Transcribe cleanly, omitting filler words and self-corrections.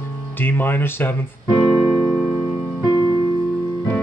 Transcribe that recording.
D minor seventh.